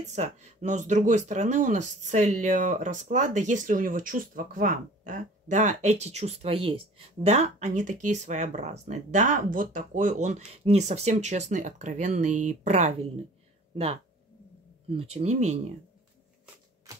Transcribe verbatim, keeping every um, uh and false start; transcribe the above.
Но с другой стороны у нас цель расклада, если у него чувства к вам, да, да, эти чувства есть, да, они такие своеобразные, да, вот такой он не совсем честный, откровенный и правильный, да, но тем не менее.